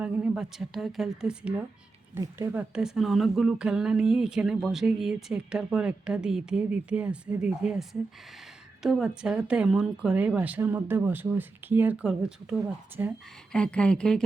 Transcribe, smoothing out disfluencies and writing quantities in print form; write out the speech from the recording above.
বাচ্চাটা খেলতেছিল, দেখতে পারতেছেন অনেকগুলো খেলনা নিয়ে এখানে বসে গিয়েছে, একটার পর একটা দিতে দিতে আছে দিতে আছে। তো বাচ্চারা তো এমন করে বাসার মধ্যে বসে বসে কি আর করবে, ছোটো বাচ্চা একা একাই।